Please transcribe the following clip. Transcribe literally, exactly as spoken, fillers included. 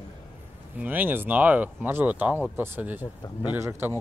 Ну, я не знаю. Может, вот там вот посадить. Вот там, да? Ближе к тому.